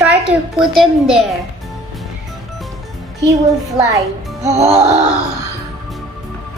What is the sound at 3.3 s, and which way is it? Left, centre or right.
Speech, centre.